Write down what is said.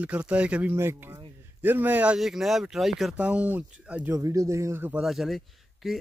करता है कि अभी मैं यार मैं आज एक नया भी ट्राई करता हूँ, जो वीडियो देखेंगे उसको पता चले कि।